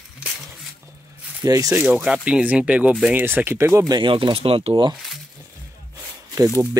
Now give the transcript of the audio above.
E é isso aí, ó. O capinzinho pegou bem. Esse aqui pegou bem, ó, que nós plantou, ó. Pegou bem.